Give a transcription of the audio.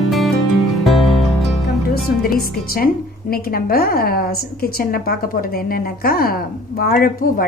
Welcome to Sundari's kitchen. இன்னைக்கு நம்ம கிச்சனில் பார்க்க போகிறது என்னன்னாக்கா வாழைப்பூ.